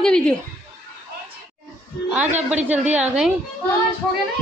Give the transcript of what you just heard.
Video. आज आप बड़ी जल्दी आ गई। हो गया ना।